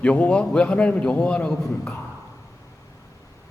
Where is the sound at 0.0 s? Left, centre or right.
Centre.